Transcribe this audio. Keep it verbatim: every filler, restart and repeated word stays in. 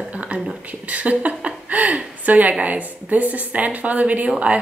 I'm not cute. So yeah guys, this is the end for the video. I